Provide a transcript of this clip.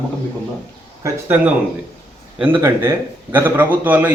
నమ్మకం మీకుందా? ఖచ్చితంగా ఉంది. ఎందుకంటే గత ప్రభుత్వాల్లో